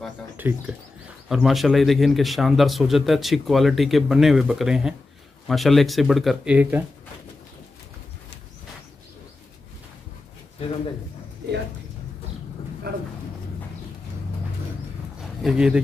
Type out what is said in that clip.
ठीक है। और माशाल्लाह ये देखिए इनके शानदार सोजत है, अच्छी क्वालिटी के बने हुए बकरे हैं माशाल्लाह, एक से बढ़कर एक है। ये देखिए।